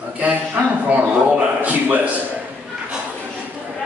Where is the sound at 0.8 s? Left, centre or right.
Right.